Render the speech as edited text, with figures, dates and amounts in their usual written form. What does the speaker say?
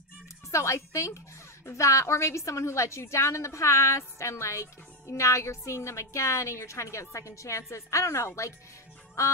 So I think that, or maybe someone who let you down in the past and like now you're seeing them again and you're trying to get second chances. I don't know, like,